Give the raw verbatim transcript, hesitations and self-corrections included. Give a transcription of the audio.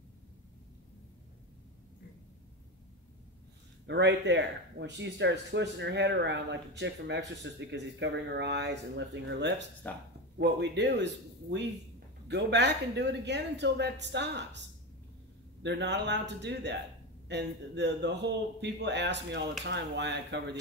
Right there, when she starts twisting her head around like the chick from Exorcist because he's covering her eyes and lifting her lips. Stop. What we do is we go back and do it again until that stops. They're not allowed to do that. And the, the whole, people ask me all the time why I cover the